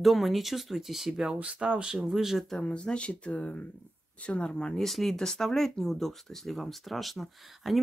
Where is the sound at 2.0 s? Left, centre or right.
Centre.